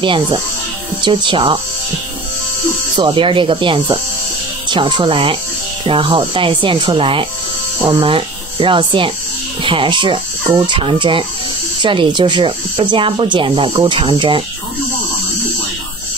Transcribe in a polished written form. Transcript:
辫子，就挑左边这个辫子挑出来，然后带线出来，我们绕线还是钩长针，这里就是不加不减的钩长针。